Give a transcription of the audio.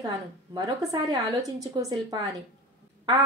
కాను, మరొకసారి ఆలోచించుకో శిల్ప అని. ఆ.